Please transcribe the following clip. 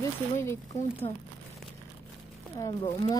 C'est bon, il est content. Ah, bon, au moins.